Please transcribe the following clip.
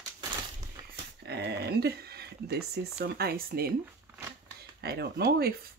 And this is some Icynene. I don't know if